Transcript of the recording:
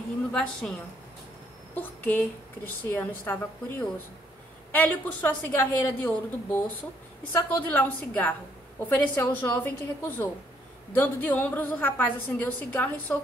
Rindo baixinho. Por quê? Cristiano estava curioso. Hélio puxou a cigarreira de ouro do bolso e sacou de lá um cigarro. Ofereceu ao jovem, que recusou. Dando de ombros, o rapaz acendeu o cigarro e